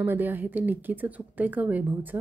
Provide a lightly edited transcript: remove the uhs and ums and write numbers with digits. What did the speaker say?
मध्ये आहे ते निक्कीचं चुकतंय का वैभवचं?